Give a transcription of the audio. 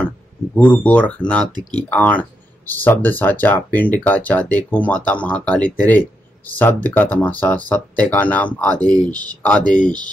गुरु गोरखनाथ की आण, शब्द साचा पिंड काचा, देखो माता महाकाली तेरे शब्द का तमाशा, सत्य का नाम आदेश आदेश।